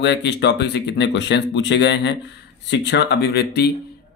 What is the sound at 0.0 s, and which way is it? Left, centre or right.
Speech, left.